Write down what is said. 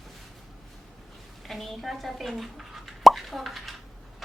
อันนี้ก็จะเป็น พวก